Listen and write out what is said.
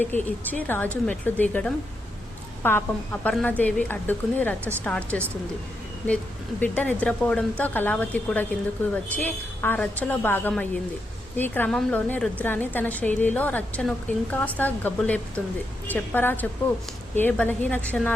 ఇచ్చి రాజు మెట్లు దిగడం పాపం అపర్ణాదేవి అడ్డుకుని రచ్చ స్టార్ట్ చేస్తుంది. బిడ్డ నిద్రపోవడంతో కళావతి కూడా కిందకు వచ్చి ఆ రచ్చలో భాగమయ్యింది. ఈ క్రమంలోనే రుద్రాణి తన శైలిలో రచ్చను ఇంకాస్త గబ్బులేపుతుంది. చెప్పరా చెప్పు, ఏ బలహీన క్షణాలు.